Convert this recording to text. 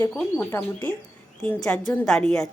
দেখুন মোটামুটি 3-4 জন দাঁড়িয়ে আছে।